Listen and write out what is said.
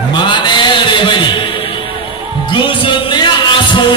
माने ओरैबायदि गोजोननाया आसल।